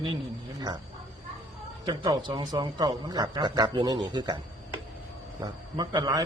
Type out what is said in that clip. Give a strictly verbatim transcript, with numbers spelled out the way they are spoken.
นี่นี่เห็น ครับ จังเก้าสองสองเก้ามัน ครับ ก็กลับ ก็กลับอยู่ในนี้คือกัน มันก็หลาย